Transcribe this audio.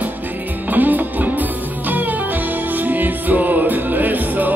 Timpul și zorile s-au.